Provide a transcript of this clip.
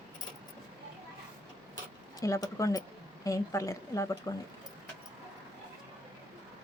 ఇలా పట్టుకోండి, ఏం పర్లేదు, ఇలా పట్టుకోండి.